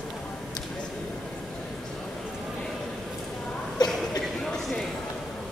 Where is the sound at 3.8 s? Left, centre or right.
Left.